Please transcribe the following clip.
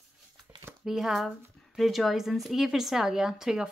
We have rejoice, ये फिर से आ गया, थ्री ऑफ।